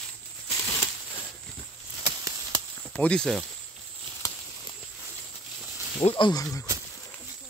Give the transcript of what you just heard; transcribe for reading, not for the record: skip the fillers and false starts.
어디 있어요? 아이고, 아이고, 아이고.